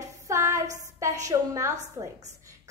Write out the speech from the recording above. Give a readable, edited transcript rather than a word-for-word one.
Five special mouse legs.